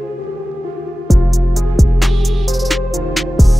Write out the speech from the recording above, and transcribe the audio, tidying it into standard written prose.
(no speech)